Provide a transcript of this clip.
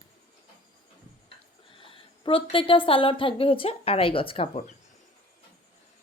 প্রত্যেকটা সালোয়ার থাকবে হচ্ছে 2.5 গজ কাপড়।